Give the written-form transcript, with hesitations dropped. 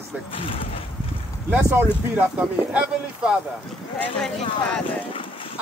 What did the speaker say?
Is the key. Let's all repeat after me. Heavenly Father. Heavenly Father.